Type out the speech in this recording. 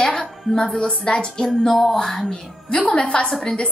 Terra numa velocidade enorme. Viu como é fácil aprender?